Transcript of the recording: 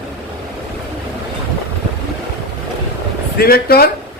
C vector.